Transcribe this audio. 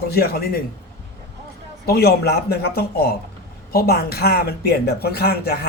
ต้องเชื่อเขานิดนึง ต้องยอมรับนะครับต้องออก เพราะบางค่ามันเปลี่ยนแบบค่อนข้างจะ